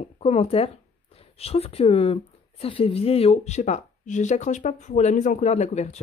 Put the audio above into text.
Commentaire, je trouve que ça fait vieillot, je sais pas. J'accroche pas pour la mise en couleur de la couverture.